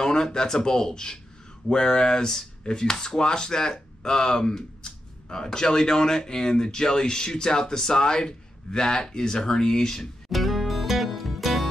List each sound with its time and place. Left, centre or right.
0.0 s speech: left
10.3 s music: centre